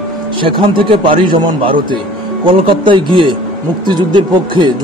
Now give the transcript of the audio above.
সেখান থেকে পাড়ি জমান ভারতে। কলকাতায় গিয়ে মুক্তিযুদ্ধের পক্ষে।